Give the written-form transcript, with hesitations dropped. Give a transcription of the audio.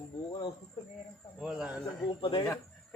Buo na. Wala na. Isang buong pa din.